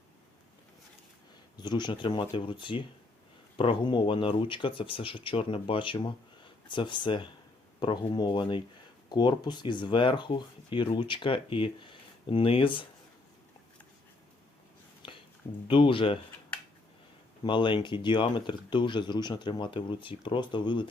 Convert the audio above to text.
Зручно тримати в руці. Прогумована ручка, це все, що чорне бачимо. Це все прогумований корпус і зверху, і ручка, і низ. Дуже маленький діаметр, дуже зручно тримати в руці. Просто вилити.